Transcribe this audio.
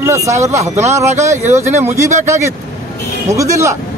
2016ರಾಗ ಯೋಜನೆ ಮುಗಿಬೇಕಾಗಿತ್ತು, ಮುಗುದಿಲ್ಲ.